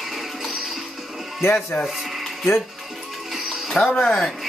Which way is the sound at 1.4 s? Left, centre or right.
Left.